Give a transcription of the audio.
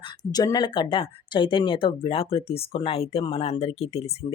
జొన్నలగడ్డ చైతన్యతో విడాకులు తీసుకున్న అయితే మన అందరికీ తెలిసిందే.